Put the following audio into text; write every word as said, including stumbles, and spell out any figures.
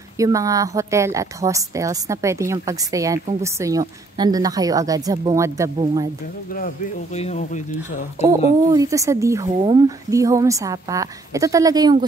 Yung mga hotel at hostels na pwede nyong pagstayan kung gusto nyo. Nandun na kayo agad sa bungad na bungad. Pero grabe, okay na okay dun sa hotel. Oo, dito sa D-Home, D-Home Sapa. Ito talaga yung gusto.